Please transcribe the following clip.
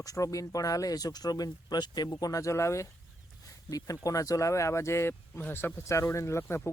એઝોક્સ્ટ્રોબિન પણ હાલે, એઝોક્સ્ટ્રોબિન plus tebuconazole આવે, ડિફેનકોનાઝોલ આવે. આવા જે સફેદ ચારોળીને લગતા ફૂગ.